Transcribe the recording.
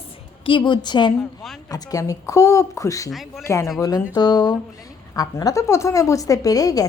কি বুঝছেন? আজকে আমি খুব খুশি। কেন বলুন তো? আপনারা তো প্রথমে বুঝতে পেরেই গেছেন।